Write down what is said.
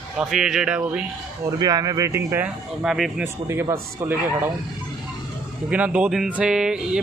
काफ़ी एजेड है वो भी, और भी आए मैं वेटिंग पे है। और मैं भी अपनी स्कूटी के पास इसको लेके खड़ा हूँ, क्योंकि ना 2 दिन से ये।